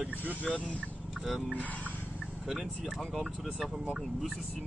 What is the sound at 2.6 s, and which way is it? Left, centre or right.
Speech, centre.